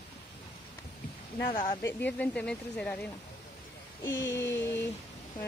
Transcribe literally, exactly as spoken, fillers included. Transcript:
Nada, diez veinte metros de la arena. Y bueno,